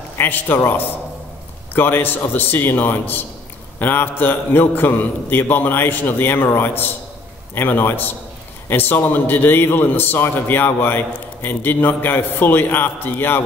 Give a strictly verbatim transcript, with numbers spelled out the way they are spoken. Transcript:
Ashtaroth, goddess of the Sidonians, and after Milcom, the abomination of the Amorites, Ammonites. And Solomon did evil in the sight of Yahweh, and did not go fully after Yahweh.